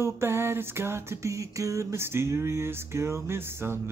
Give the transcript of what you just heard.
Bad it's got to be good, mysterious girl misunderstood.